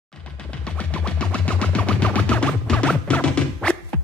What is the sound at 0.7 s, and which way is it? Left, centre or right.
Music, left.